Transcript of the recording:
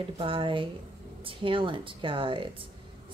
By talent guides.